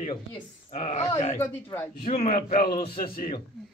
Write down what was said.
Yes. Oh, Ah, okay. You got it right. Je m'appelle Cecile.